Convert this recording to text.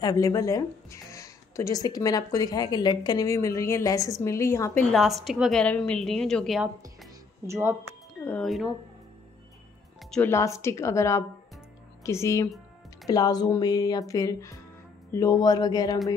Available है। तो जैसे कि मैंने आपको दिखाया कि लटकनें भी मिल रही हैं, लेसेस मिल रही है, यहाँ पे लास्टिक वगैरह भी मिल रही हैं, जो कि आप जो लास्टिक अगर आप किसी प्लाजो में या फिर लोअर वगैरह में।